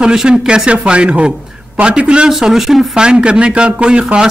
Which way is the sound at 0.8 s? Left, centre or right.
Right.